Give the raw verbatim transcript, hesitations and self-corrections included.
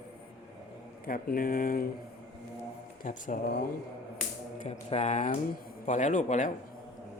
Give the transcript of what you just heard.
กลับหนึ่ง กลับสอง กลับสามพอแล้วลูกพอแล้ว